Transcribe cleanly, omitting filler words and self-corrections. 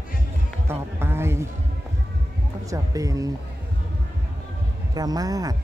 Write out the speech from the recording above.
ต่อไป ก็จะเป็น ระมาด